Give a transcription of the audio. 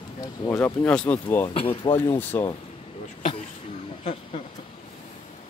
Bom, já apanhaste uma toalha e um só. Eu acho que gostei isto fino demais.